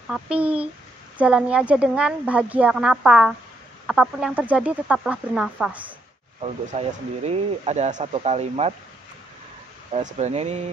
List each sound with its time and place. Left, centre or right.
0.1 s a woman's voice: centre
6.7 s speech: right
9.9 s speech: right